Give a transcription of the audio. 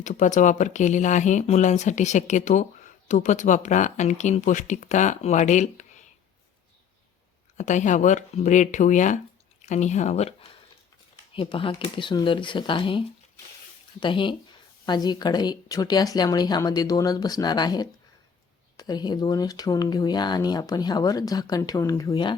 तुपाचा वापर केलेला आहे. मुलांसाठी शक्यतो तूपच वापरा, आणखीन पौष्टिकता वाढेल. आता ह्यावर ब्रेड ठेवूया आणि ह्यावर हे पहा किती सुंदर दिसत आहे. आता हे माझी कढई छोटी असल्यामुळे ह्यामध्ये दोनच बसणार आहेत, तर हे दोनच ठेवून घेऊया आणि आपण ह्यावर झाकण ठेवून घेऊया.